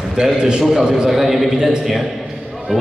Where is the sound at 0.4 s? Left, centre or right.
Centre.